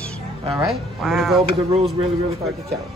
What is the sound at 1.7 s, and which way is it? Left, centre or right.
Speech, centre.